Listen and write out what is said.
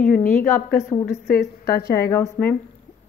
Unique आपका suit इससे touch आएगा उसमें।